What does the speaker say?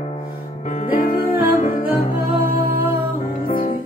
Whenever I'm alone with you.